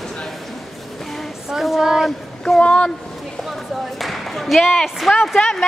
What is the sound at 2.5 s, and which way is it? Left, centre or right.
Speech, left.